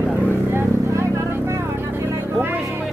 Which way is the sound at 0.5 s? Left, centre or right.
Right.